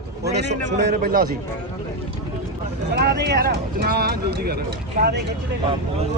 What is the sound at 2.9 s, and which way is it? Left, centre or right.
Speech, right.